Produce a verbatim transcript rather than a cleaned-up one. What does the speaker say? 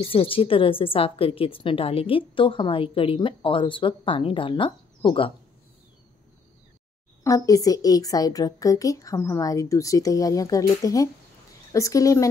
इसे अच्छी तरह से साफ़ करके इसमें डालेंगे तो हमारी कढ़ी में और उस वक्त पानी डालना होगा। अब इसे एक साइड रख करके हम हमारी दूसरी तैयारियां कर लेते हैं। उसके लिए मैंने।